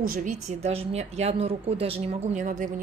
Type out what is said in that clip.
Видите, даже я одной рукой даже не могу, мне надо его